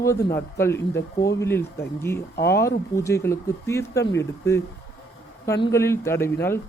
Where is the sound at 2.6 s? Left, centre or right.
Centre.